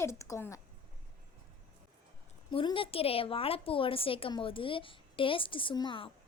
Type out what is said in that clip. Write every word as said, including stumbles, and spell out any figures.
எடுத்துக்கோங்க. முருங்கைக்கீரையை வாழைப்பூவோடு சேர்க்கும் போது டேஸ்ட்டு சும்மா.